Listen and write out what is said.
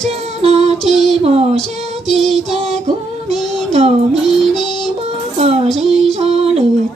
Nó chỉ bỏ xe chỉ che cú mi ngầu mi ni bố có gì cho lử.